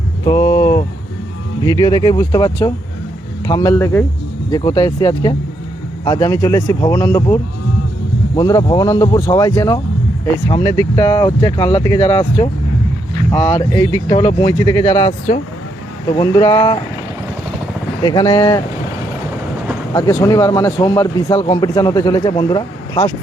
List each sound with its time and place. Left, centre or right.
0.3 s speech: centre
8.4 s speech: centre
18.0 s speech: centre
19.9 s speech: centre